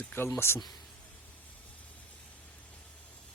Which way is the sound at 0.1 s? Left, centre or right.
Left.